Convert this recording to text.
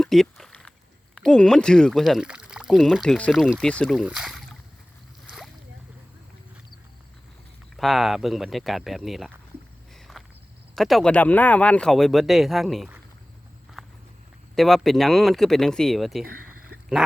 ติด กุ้งมันถืกว่าซั่น กุ้งมันถืกสะดุ้ง ติดสะดุ้ง พาเบิ่งบรรยากาศแบบนี้ล่ะ เขาเจ้าก็ดำนาหว่านข้าวไว้เบิดเด้ทางนี้ แต่ว่าเป็นหยังมันคือเป็นจั่งซี้วะติ